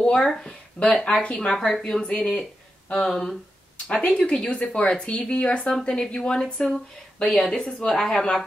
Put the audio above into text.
But I keep my perfumes in it. I think you could use it for a TV or something if you wanted to. But yeah, this is what I have my